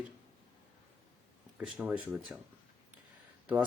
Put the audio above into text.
কৃষ্ণময় শুভেচ্ছা। তো।